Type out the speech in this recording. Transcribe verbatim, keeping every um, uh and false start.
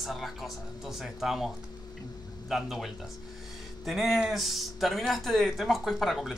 Hacer las cosas. Entonces estábamos dando vueltas. Tenés. Terminaste de. Tenemos quest para completar.